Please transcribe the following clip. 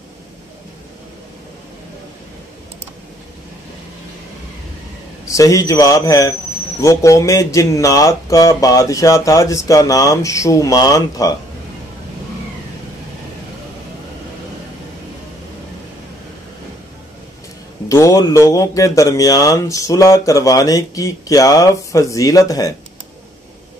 सही जवाब है वो कौम जिन्नात का बादशाह था जिसका नाम शूमान था। दो लोगों के दरमियान सुलह करवाने की क्या फजीलत है?